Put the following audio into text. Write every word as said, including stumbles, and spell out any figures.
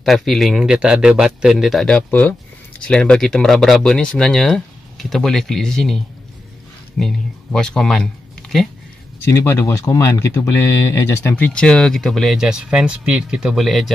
Feeling dia tak ada button, dia tak ada apa. Selain daripada kita meraba-raba ni, sebenarnya kita boleh klik di sini. Ni ni voice command. Okey. Sini pun ada voice command. Kita boleh adjust temperature, kita boleh adjust fan speed, kita boleh adjust.